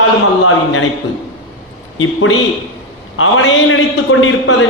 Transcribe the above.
அல்லாஹ்வின் நினைப்பு. இப்படி அவனே நினைத்துக் கொண்டிருப்பது.